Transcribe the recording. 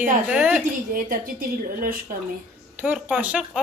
Endi 4 ложками. 4 qoshiq.